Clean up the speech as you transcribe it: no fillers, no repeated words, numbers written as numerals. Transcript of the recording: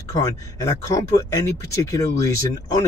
coin, and I can't put any particular reason on